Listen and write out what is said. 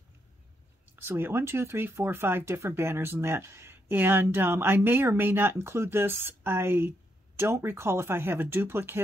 So we have 1, 2, 3, 4, 5 different banners in that. And I may or may not include this. I don't recall if I have a duplicate.